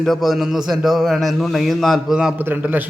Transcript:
11 സെൻറ്റോ വേണമെന്നുണ്ടെങ്കിൽ 40-42 ലക്ഷം.